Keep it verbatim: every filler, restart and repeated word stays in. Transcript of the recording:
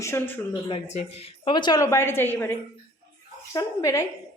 ভীষণ সুন্দর লাগছে। বাবা চলো বাইরে যাই এবারে, চলো বেরাই।